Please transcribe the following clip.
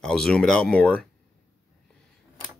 I'll zoom it out more.